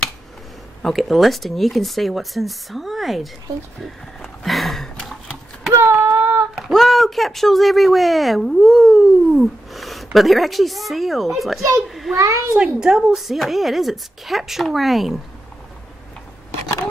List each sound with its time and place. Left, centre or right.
0.8 s a woman's voice: centre
3.8 s a sound: centre
5.9 s child singing: right
6.5 s speech: centre
11.9 s a sound: centre
12.2 s a child's voice: right
12.5 s a woman's voice: centre